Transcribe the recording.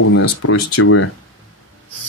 Спросите вы.